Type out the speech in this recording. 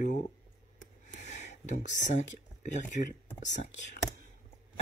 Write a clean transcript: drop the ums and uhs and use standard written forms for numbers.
Haut. Donc 5,5.